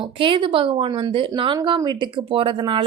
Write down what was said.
கேது பகவான் வந்து 4ஆம் வீட்டுக்கு போறதுனால.